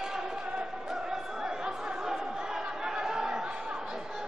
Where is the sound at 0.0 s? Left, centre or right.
Centre.